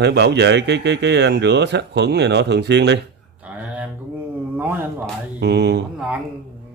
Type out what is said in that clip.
Phải bảo vệ cái anh rửa sát khuẩn này nọ thường xuyên đi. Trời, em cũng nói anh hoài. Ừ. Anh là anh.